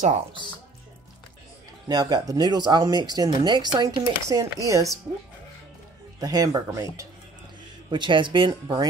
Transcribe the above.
Sauce. Now I've got the noodles all mixed in. The next thing to mix in is the hamburger meat, which has been